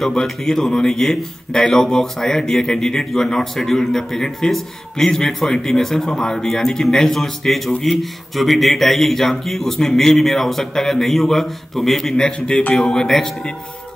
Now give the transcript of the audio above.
Of birth लिखी तो उन्होंने ये डायलॉग बॉक्स आया, dear candidate you are not scheduled in the present phase, please wait for intimation from RRB। यानी कि नेक्स्ट जो स्टेज होगी, जो भी डेट आएगी एग्जाम की, उसमें मे भी मेरा हो सकता है, अगर नहीं होगा तो मे be next day पे होगा, नेक्स्ट।